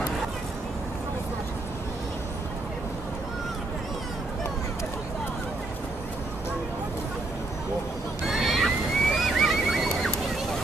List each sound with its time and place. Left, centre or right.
8.3 s neigh: centre